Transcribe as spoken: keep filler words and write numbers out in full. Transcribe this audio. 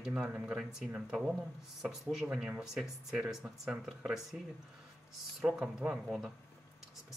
Оригинальным гарантийным талоном с обслуживанием во всех сервисных центрах России сроком два года. Спасибо.